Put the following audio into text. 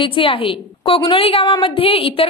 आहे. कोगनोळी गावामध्ये इतर